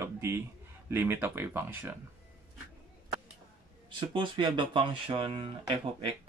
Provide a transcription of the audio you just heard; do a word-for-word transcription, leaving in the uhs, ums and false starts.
Of the limit of a function. Suppose we have the function f of x.